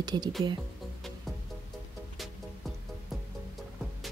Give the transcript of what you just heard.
Teddy bear.